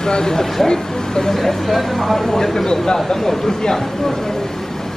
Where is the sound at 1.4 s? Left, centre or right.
Centre.